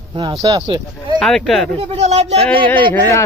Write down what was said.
হ্যাঁ, আছে আছে আরেকটা। এই, এই, হ্যাঁ।